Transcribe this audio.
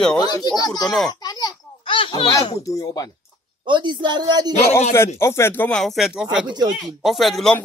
O kur kono. No, ofet, koma, ofet, ofet. Ofet lom.